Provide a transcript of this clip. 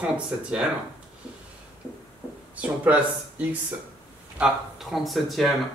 37e. Si on place x à 37e